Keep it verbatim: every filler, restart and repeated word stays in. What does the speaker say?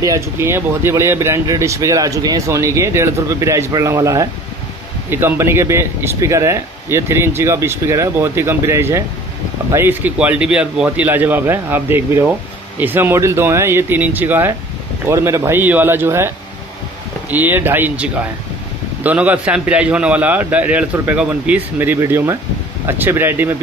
आ चुकी हैं, बहुत ही बढ़िया ब्रांडेड स्पीकर आ चुके हैं सोनी के, डेढ़ सौ रुपये प्राइस पड़ने वाला है। ये कंपनी के स्पीकर है, ये थ्री इंची का स्पीकर है, बहुत ही कम प्राइस है। और भाई इसकी क्वालिटी भी अब बहुत ही लाजवाब है, आप देख भी रहे हो। इसमें मॉडल दो हैं, ये तीन इंची का है और मेरे भाई ये वाला जो है ये ढाई इंची का है। दोनों का सेम प्राइस होने वाला है, डेढ़ सौ रुपये का वन पीस। मेरी वीडियो में अच्छे वैरायटी में।